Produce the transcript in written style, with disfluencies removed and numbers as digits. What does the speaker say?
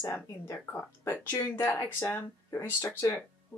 Exam in their car. But during that exam, your instructor